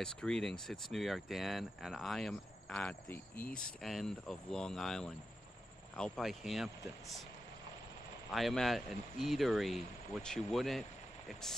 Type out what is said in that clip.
Guys, greetings. It's New York Dan, and I am at the east end of Long Island, out by Hamptons. I am at an eatery which you wouldn't